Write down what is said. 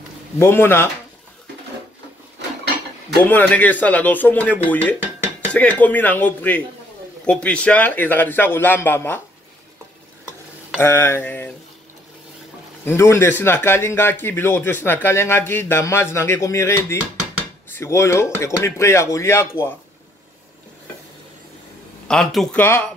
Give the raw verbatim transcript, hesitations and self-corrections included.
Bomona, bomona ndenge esala. Donc so omoni boye, seke ekomi nango prêt. Po pichard ezalaka deja kolambama. euh, ndunda esi nakalingaki, biloko to esi nakalingaki, damas na ngai ekomi ready. Sikoyo ekomi prêt ya kolia kwa. En tout cas.